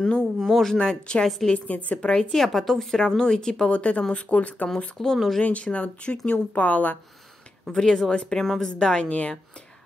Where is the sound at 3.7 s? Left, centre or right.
Left.